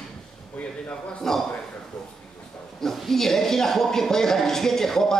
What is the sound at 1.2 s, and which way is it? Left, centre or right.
Speech, centre.